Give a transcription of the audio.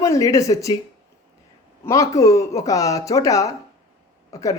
leaders వచ్చి మాకు ఒక చోట ఒక